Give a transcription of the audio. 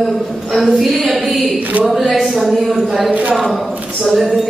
அந்த ஃபீலிங் எப்படி வேர்பலைஸ் பண்ணி ஒரு கரெக்டாக சொல்றது.